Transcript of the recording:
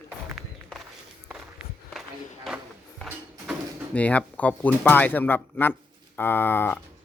นี่ครับ ขอบคุณป้ายสำหรับนัด